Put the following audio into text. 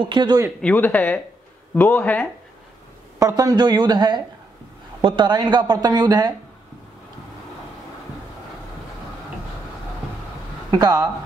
मुख्य जो युद्ध है दो है। प्रथम जो युद्ध है वो तराइन का प्रथम युद्ध है का।